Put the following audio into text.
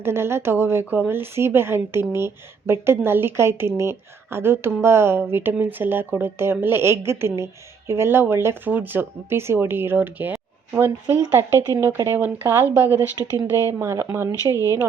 ಅದನ್ನೆಲ್ಲ ತೊಗೋಬೇಕು. ಆಮೇಲೆ ಸೀಬೆ ಹಣ್ಣು ತಿನ್ನಿ, ಬೆಟ್ಟದ ನೆಲ್ಲಿಕಾಯಿ ತಿನ್ನಿ, ಅದು ತುಂಬ ವಿಟಮಿನ್ಸ್ ಎಲ್ಲ ಕೊಡುತ್ತೆ. ಆಮೇಲೆ ಎಗ್ ತಿನ್ನಿ. ಇವೆಲ್ಲ ಒಳ್ಳೆ ಫುಡ್ಸು PCOD ಇರೋರಿಗೆ. ಒಂದು ಫುಲ್ ತಟ್ಟೆ ತಿನ್ನೋ ಕಡೆ ಒಂದು ಕಾಲು ಭಾಗದಷ್ಟು ತಿಂದರೆ ಮನುಷ್ಯ ಏನು.